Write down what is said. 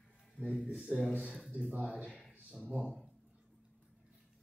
Make the cells divide some more.